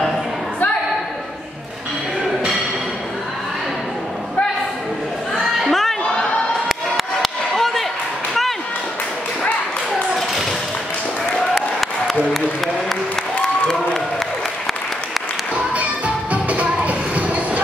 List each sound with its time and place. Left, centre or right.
5.3 s chatter: centre
6.7 s a sound: centre
15.5 s music: right